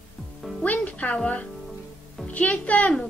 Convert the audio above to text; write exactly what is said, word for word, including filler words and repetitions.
Wind power, geothermal.